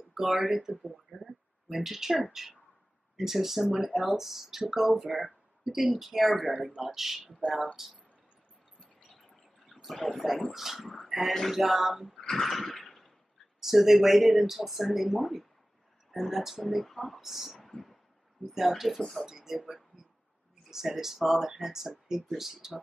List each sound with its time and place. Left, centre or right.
0.1 s speech: centre
9.1 s a sound: centre
9.9 s speech: centre
12.4 s a sound: centre
13.6 s speech: centre
16.6 s speech: centre
17.2 s speech: centre
17.6 s a sound: centre
18.4 s speech: centre
18.9 s speech: centre
19.2 s speech: centre